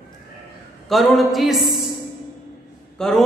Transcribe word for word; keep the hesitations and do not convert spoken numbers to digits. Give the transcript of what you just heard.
કરુણ ચીસ, કરુણ.